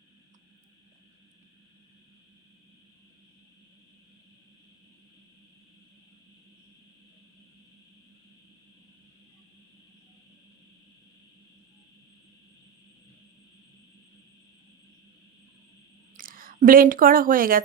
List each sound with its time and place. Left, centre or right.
16.1 s speech: right